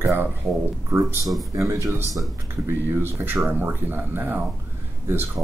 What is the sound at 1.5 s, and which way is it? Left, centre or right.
Speech, right.